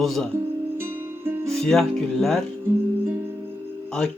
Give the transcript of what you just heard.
Roza. Siyah güller, ak.